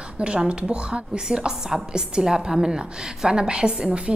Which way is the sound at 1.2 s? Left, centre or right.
Centre.